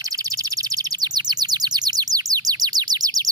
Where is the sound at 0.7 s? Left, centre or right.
Centre.